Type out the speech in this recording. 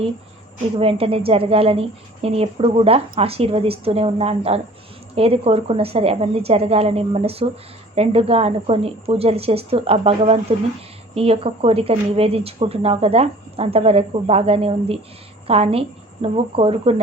నీకు వెంటనే జరగాలని నేను ఎప్పుడు కూడా ఆశీర్వదిస్తూనే ఉన్నా అంటాను. ఏది కోరుకున్నా సరే అవన్నీ జరగాలని మనసు రెండుగా అనుకొని పూజలు చేస్తూ ఆ భగవంతుని నీ యొక్క కోరిక నివేదించుకుంటున్నావు కదా, అంతవరకు బాగానే ఉంది. కానీ నువ్వు కోరుకున్న.